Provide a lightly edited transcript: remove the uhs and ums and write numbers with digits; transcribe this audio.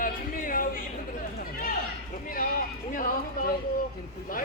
준민이 나오고 2분 들어가. 준민 나와. 준민 나와.